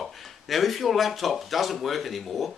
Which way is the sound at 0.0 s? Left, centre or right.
Centre.